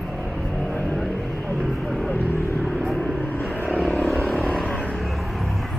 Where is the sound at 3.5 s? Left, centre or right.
Left.